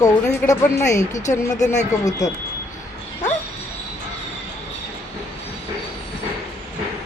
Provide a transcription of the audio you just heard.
कोण इकडे पण नाही, किचनमध्ये नाही कबूतर. हा?